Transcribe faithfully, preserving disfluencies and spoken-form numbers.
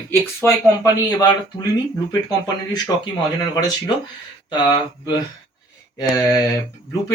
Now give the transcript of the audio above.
X Y company এবার তুলিনি, ব্লুপেট কোম্পানির স্টকই মহাজনের ঘরে ছিল। তা ব্লুপেট।